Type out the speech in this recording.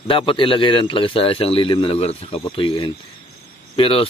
Dapat ilagay lang talaga sa isang lilim na lugar at saka patuyuin. Pero